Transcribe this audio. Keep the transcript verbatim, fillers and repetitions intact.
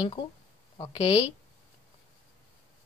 Ok?